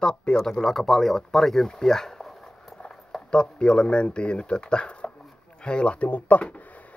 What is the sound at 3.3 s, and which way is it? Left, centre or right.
Speech, centre.